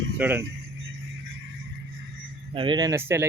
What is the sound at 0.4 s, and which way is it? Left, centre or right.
Music, right.